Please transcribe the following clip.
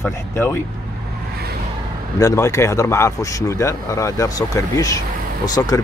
الحداوي بنادم غير كيهضر ما عارفوش شنو دار، راه دار سكر بيش وسكر.